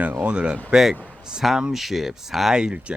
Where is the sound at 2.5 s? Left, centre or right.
Centre.